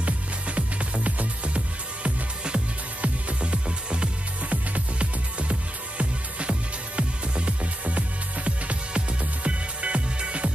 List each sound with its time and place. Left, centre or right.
0.0 s music: right